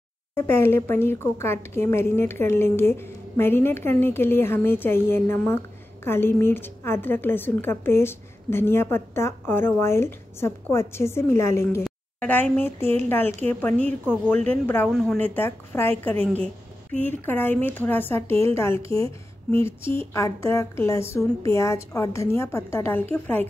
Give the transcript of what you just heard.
पहले पनीर को काट के मैरिनेट कर लेंगे। मैरिनेट करने के लिए हमें चाहिए नमक, काली मिर्च, अदरक लहसुन का पेस्ट, धनिया पत्ता और ऑयल। सबको अच्छे से मिला लेंगे। कढ़ाई में तेल डाल के पनीर को गोल्डन ब्राउन होने तक फ्राई करेंगे। फिर कढ़ाई में थोड़ा सा तेल डाल के मिर्ची, अदरक, लहसुन, प्याज और धनिया पत्ता डाल के फ्राई।